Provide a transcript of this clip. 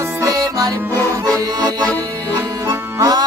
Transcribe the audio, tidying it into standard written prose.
Ste mali.